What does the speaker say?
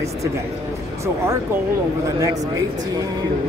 Today. So our goal over the next 18